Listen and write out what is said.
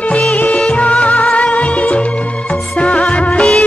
साथी।